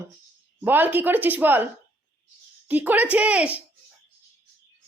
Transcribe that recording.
বল কি করেছিস, বল কি করেছিস?